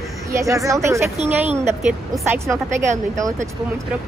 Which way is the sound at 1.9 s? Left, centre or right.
Centre.